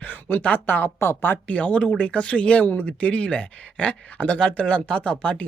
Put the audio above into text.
உன் தாத்தா, அப்பா, பாட்டி அவருடைய கஷ்டம் ஏன் உனக்கு தெரியல? அந்த காலத்துலலாம் தாத்தா பாட்டி.